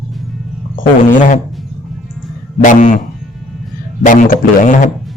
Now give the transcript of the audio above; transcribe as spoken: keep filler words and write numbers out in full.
คู่นี้นะครับ ดำ ดำกับเหลืองนะครับ